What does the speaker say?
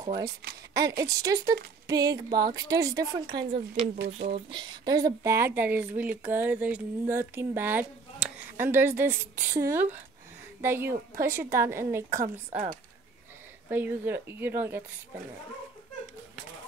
Course. And it's just a big box. There's different kinds of Bean Boozled. There's a bag that is really good. There's nothing bad. And there's this tube that you push it down and it comes up. But you don't get to spin it.